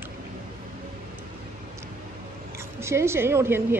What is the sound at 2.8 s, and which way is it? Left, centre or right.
Speech, centre.